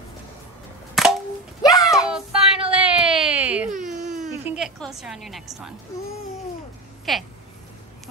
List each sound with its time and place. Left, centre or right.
1.0 s cap gun: centre
1.6 s a sound: centre
2.0 s baby cry: centre
3.7 s baby cry: right
4.2 s a woman's voice: centre
7.1 s speech: centre